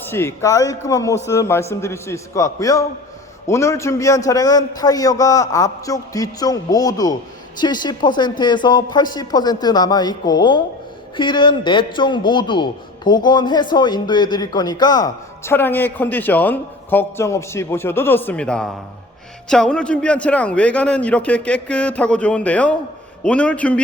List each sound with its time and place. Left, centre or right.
0.0 s a man's voice: centre